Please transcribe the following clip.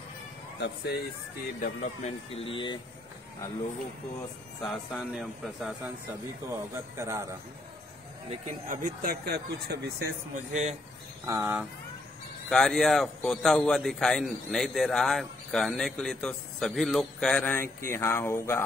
तब से इसकी डेवलपमेंट के लिए लोगों को, शासन एवं प्रशासन सभी को अवगत करा रहा हूँ, लेकिन अभी तक कुछ विशेष मुझे कार्य होता हुआ दिखाई नहीं दे रहा है। कहने के लिए तो सभी लोग कह रहे हैं कि हाँ होगा।